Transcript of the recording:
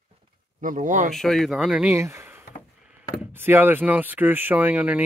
Number one, I'll show you the underneath. See how there's no screws showing underneath?